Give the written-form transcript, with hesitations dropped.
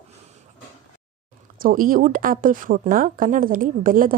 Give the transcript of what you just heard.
so ಈ wood apple ಫ್ರೂಟ್ನ ಕನ್ನಡದಲ್ಲಿ ಬೆಲ್ಲದ